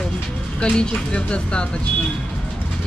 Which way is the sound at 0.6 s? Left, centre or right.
Left.